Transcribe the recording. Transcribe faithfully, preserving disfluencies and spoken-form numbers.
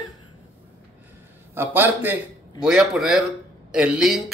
Aparte, voy a poner el link.